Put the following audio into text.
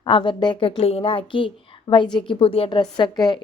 അവരുടെയൊക്കെ ക്ലീനാക്കി വൈജയ്ക്ക് പുതിയ ഡ്രസ്സൊക്കെ.